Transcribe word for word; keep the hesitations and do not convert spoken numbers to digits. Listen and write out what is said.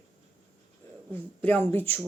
Прям відчуваю.